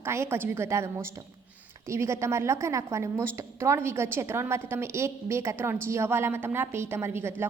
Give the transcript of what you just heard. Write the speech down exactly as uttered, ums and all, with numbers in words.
કાં એક જ વિગત આવે મોસ્ટ ઓફ. તો એ વિગત તમારે લખી નાખવાની. મોસ્ટ ત્રણ વિગત છે, ત્રણમાંથી તમે એક, બે કે ત્રણ જે હવાલામાં તમને આપે એ તમારી વિગત લખ.